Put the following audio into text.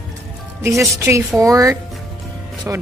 This is 3/4. So,